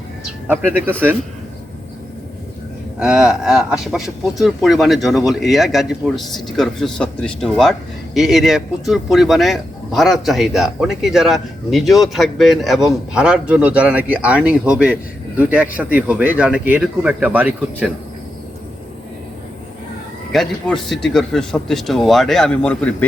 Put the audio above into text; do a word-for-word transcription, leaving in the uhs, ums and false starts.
আপনি দেখতেছেন আহ, আহ, আশেপাশে প্রচুর পরিমাণে জনবল area, Gazipur city corporation ছত্রিশ নং ওয়ার্ড। এই এরিয়ায় প্রচুর পরিমাণে ভাড়ার চাহিদা। অনেকেই যারা নিজেও থাকবেন এবং ভাড়ার জন্য যারা নাকি আর্নিং হবে, দুইটা একসাথেই হবে, যারা নাকি এরকম একটা বাড়ি খুঁজছেন গাজীপুর সিটি কর্পোরেশন ছত্রিশ নং ওয়ার্ডে, আমি মনে করি।